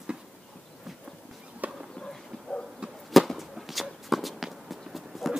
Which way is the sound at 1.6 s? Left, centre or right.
Right.